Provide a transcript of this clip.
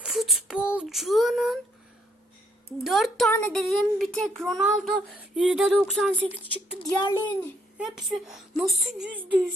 Futbolcunun 4 tane dediğim bir tek Ronaldo %98 çıktı. Diğerlerinin hepsi nasıl %100?